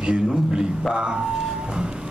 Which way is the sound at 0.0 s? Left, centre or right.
Right.